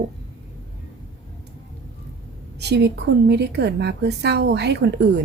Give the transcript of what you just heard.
ชีวิตคุณไม่ได้เกิดมาเพื่อเศร้าให้คนอื่น